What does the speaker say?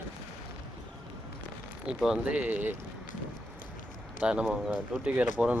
இப்போ வந்து நம்ம டியூட்டிக்கு வேறு போகிறோம்.